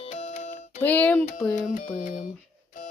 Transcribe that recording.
Пим-пим-пим.